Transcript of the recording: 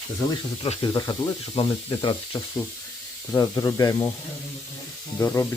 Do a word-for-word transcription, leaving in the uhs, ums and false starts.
Залишилося трошки зверху долити, щоб нам не, не тратити часу. Зараз доробляємо. Доробляємо.